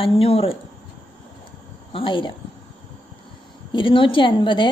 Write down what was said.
500, 1000, 250.